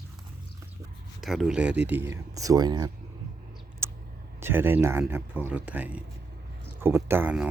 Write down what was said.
ถ้าดูแลดีๆครับสวยนะครับ ใช้ได้นานครับพอรถไถ คูโบต้าเนาะ